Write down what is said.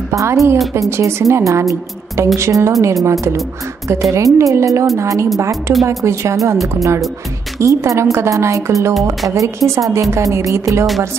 భారీగా పెంచేసిన నాని, టెన్షన్లో నిర్మాతలు. గత 2 ఏళ్లలో నాని back to back విజయాలు అందుకున్నాడు. ఈ తరం కథానాయకుల్లో ఎవరికీ సాధ్యం కాని రీతిలో వరుస.